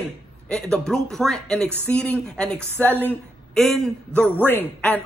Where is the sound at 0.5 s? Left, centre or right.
Centre.